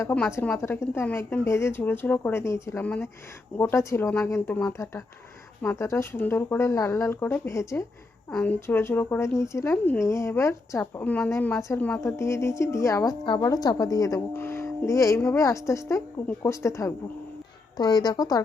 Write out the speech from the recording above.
দেখো মাছের মাথাটা কিন্তু আমি একদম ভেজে ঝুড়ো ঝুড়ো করে নিয়েছিলাম, মানে গোটা ছিল না কিন্তু মাথাটা সুন্দর করে লাল লাল করে ভেজে ঝুড়ো ঝুড়ো করে নিয়েছিলাম। নিয়ে এবার চাপা মানে মাছের মাথা দিয়ে দিয়েছি, দিয়ে আবারও চাপা দিয়ে দেবো, দিয়ে এইভাবে আস্তে আস্তে কষতে থাকবো। তো এই দেখো।